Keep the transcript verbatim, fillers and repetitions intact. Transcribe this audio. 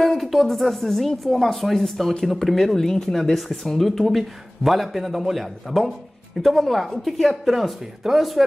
Lembrando que todas essas informações estão aqui no primeiro link na descrição do YouTube, vale a pena dar uma olhada, tá bom? Então vamos lá, o que que é transfer? Transfer.